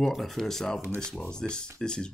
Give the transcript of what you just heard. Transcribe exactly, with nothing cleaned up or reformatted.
What a first album this was. This, this is.